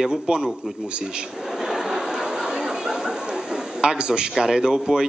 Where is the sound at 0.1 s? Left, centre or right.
Centre.